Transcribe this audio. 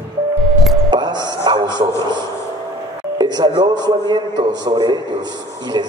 Paz a vosotros. Exhaló su aliento sobre ellos y les